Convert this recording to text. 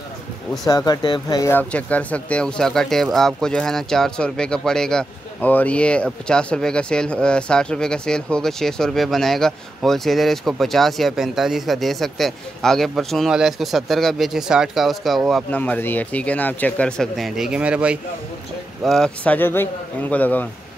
Osaka tape है, ये आप चेक कर सकते हैं। ओसाका टेप आपको जो है ना 400 रुपये का पड़ेगा और ये 50 रुपये का सेल, 60 रुपये का सेल होगा, 600 रुपये बनाएगा। होलसेलर इसको 50 या 45 का दे सकते हैं। आगे परचून वाला इसको 70 का बेचे, 60 का उसका वो अपना मर्जी है, ठीक है ना। आप चेक कर सकते हैं, ठीक है मेरे भाई। साजिद भाई इनको लगा हुआ।